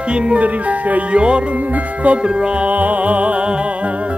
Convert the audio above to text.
קינדערישע יאָרן פֿאַרבראַכט.